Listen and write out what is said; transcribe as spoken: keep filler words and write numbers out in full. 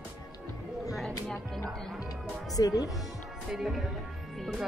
We're at Myathingtan City. City.